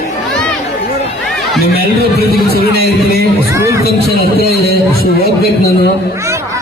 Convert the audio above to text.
ನಿಮ್ಮೆಲ್ಲರೂ ಪ್ರೀತಿಗೆ ಚಿರಋಣಿ ಇರ್ತೀನಿ. School function ಹತ್ರ ಇದೆ, ಸೊ ಹೋಗ್ಬೇಕು ನಾನು.